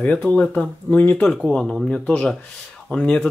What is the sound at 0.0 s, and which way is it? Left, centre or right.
Speech, centre.